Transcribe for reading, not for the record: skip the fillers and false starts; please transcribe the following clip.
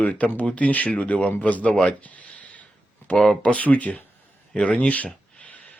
Там будуть інші люди вам воздавати по суті і раніше.